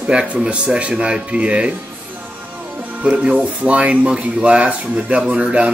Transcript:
Back from a session IPA. Put it in the old flying monkey glass from the Dubliner down